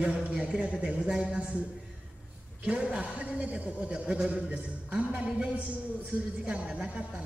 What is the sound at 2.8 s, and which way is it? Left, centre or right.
A man's voice, centre.